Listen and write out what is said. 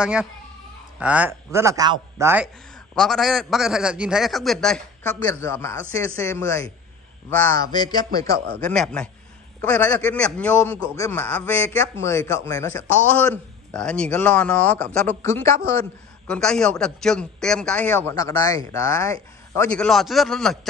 Nhé. Đấy, rất là cao. Đấy. Và bác thấy nhìn thấy khác biệt đây, khác biệt giữa mã CC10 và W10 cộng ở cái nẹp này. Các bạn thấy là cái nẹp nhôm của cái mã W10 cộng này nó sẽ to hơn. Đấy, nhìn cái lo nó cảm giác nó cứng cáp hơn. Còn cái heo vẫn đặc trưng, tem cái heo vẫn đặt ở đây. Đấy. Đó, nhìn cái lò rất là.